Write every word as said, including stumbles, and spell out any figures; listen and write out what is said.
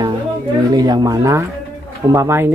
Milih yang mana? Umpama ini.